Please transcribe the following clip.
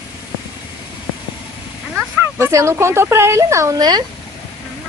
Eu não sei. Você não contou pra ele não, né?